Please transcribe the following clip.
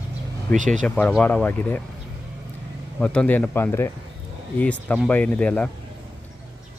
ವಿಶೇಷ ಪವಾಡವಾಗಿದೆ. ಮತ್ತೊಂದು ಏನಪ್ಪ ಅಂದರೆ, ಈ ಸ್ತಂಭ ಏನಿದೆಯಲ್ಲ.